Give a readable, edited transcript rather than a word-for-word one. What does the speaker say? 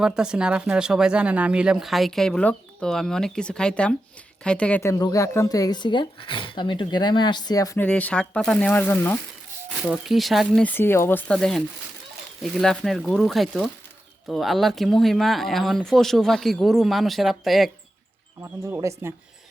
পারতাছি না। আর আপনারা সবাই জানেন আমি এলাম খাই খাই ব্লগ। তো আমি অনেক কিছু খাইতাম, খাইতে খাইতে আমি রোগে আক্রান্ত হয়ে গেছি গে। তো আমি একটু গ্রামে আসছি আপনার এই শাক পাতা নেওয়ার জন্য। তো কি শাক নিচ্ছি অবস্থা দেখেন, এগুলো আপনার গরু খাইতো। তো আল্লাহর কি মহিমা, এখন পশু পাখি গরু মানুষের আত্মা এক। আমার কিন্তু উড়াইস না।